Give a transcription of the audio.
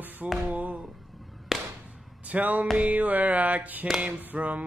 Fool. Tell me where I came from.